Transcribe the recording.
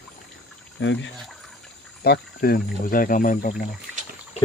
여기. Tak te bujai kamai tak na.